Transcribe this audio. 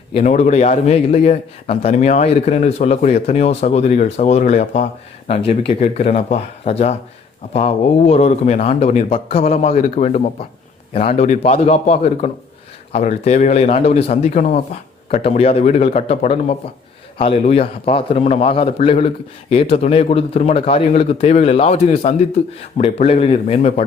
என்னோடு கூட யாருமே இல்லையே, நான் தனிமையாக இருக்கிறேன்னு சொல்லக்கூடிய எத்தனையோ சகோதரிகள் சகோதரர்களை அப்பா நான் ஜெபிக்க கேட்கிறேன் அப்பா. ராஜா அப்பா, ஒவ்வொருவருக்கும் என் ஆண்டவர் நீர் பக்கபலமாக இருக்க வேண்டும் அப்பா. என் ஆண்டவர் நீர் பாதுகாப்பாக இருக்கணும். அவர்கள் தேவைகளை என் ஆண்டவர் நீர் சந்திக்கணும் அப்பா. கட்ட முடியாத வீடுகள் கட்டப்படணும் அப்பா. ஹல்லேலூயா அப்பா. திருமணம் ஆகாத பிள்ளைகளுக்கு ஏற்ற துணையை கொடுத்து திருமண காரியங்களுக்கு தேவைகள் எல்லாவற்றையும் நீர் சந்தித்து உம்முடைய பிள்ளைகளை நீர் மேன்மைப்பட.